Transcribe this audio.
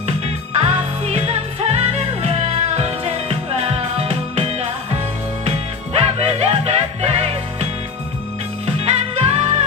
I see them turning round and round. Every living thing. And all.